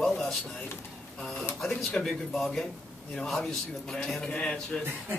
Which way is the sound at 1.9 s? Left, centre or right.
Centre.